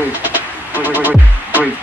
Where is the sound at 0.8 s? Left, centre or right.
Right.